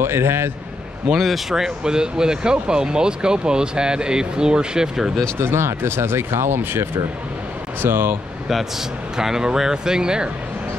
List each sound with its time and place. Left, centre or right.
0.0 s a man's voice: right
1.1 s a man's voice: centre
1.5 s speech: centre
5.4 s speech: right
9.1 s speech: centre